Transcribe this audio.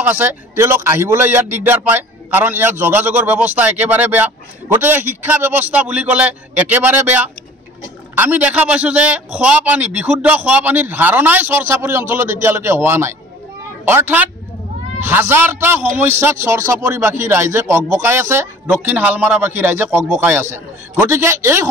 আছে, তেওঁলোক আহিবলৈ ইয়াত দিগদাৰ পায়, কাৰণ ইয়াত যোগাযোগৰ ব্যৱস্থা একেবাৰে বেয়া। গতিকে শিক্ষা ব্যৱস্থা বুলি ক'লে একেবাৰে বেয়া। আমি দেখা পাইছোঁ যে খোৱা পানী, বিশুদ্ধ খোৱা পানীৰ ধাৰণাই চৰচাপৰি অঞ্চলত এতিয়ালৈকে হোৱা নাই। অৰ্থাৎ হাজাৰটা সমস্যাত চৰচাপৰিবাসী ৰাইজে ককবকাই আছে, দক্ষিণ শালমাৰাবাসী ৰাইজে ককবকাই আছে। গতিকে এই